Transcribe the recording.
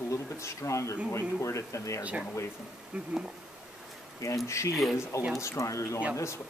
A little bit stronger going toward it than they are going away from it. And she is a little stronger going this way.